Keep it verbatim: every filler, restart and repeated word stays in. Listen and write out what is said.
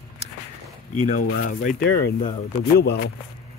You know, uh, right there in the, the wheel well.